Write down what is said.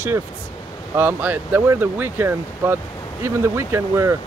Shifts. They were the weekend, but even the weekend were